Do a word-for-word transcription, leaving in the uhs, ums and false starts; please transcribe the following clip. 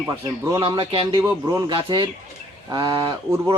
Percent. ব্রোন আমরা কেন দিব? ব্রোন গাছের উর্বর।